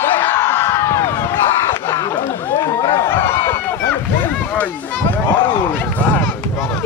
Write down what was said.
Arvuliselt vähemuses.